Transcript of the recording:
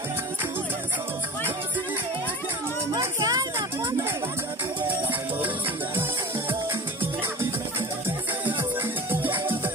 Ponte, Alba, ponte.